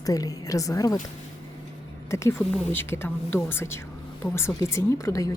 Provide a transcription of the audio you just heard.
Стилі Reserved. Такі футболочки там досить по високій ціні продають.